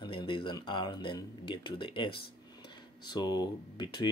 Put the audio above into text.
And then there's an R, and then get to the S. So